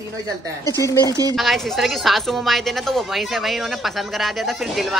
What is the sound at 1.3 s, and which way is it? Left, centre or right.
A woman's voice, centre.